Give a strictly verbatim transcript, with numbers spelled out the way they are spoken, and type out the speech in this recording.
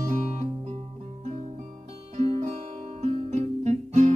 (no speech)